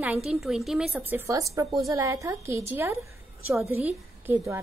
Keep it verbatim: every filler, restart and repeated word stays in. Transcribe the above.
Nineteen twenty में सबसे first proposal आया था के जी आर चौधरी के द्वारा।